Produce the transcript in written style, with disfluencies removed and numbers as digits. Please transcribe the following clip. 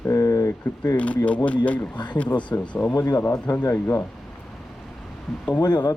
그때 우리 어머니 이야기를 많이 들었어요. 그래서 어머니가 나한테 한 이야기가, 어머니가 나한테